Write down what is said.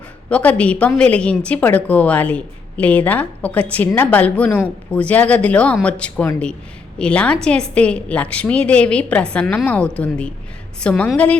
ఒక దీపం వెలిగించి పడుకోవాలి. లేదా ఒక చిన్న బల్బును పూజాగదిలో అమర్చుకోండి. ఇలా చేస్తే లక్ష్మీదేవి ప్రసన్నం అవుతుంది. సుమంగళి.